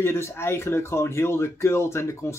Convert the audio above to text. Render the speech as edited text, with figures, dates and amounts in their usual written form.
Je dus eigenlijk gewoon heel de cult en de